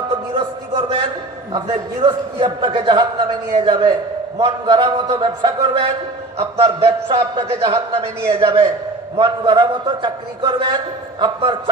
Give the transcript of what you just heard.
মতো গৃহস্থী করবেন, আপনার গৃহস্থী আপনাকে জাহান্নামে নিয়ে যাবে। মন গড়া মতো ব্যবসা করবেন, আপনার ব্যবসা আপনাকে জাহান্নামে নিয়ে যাবে। মন গড়া মতো চাকরি করবেন, আপনার।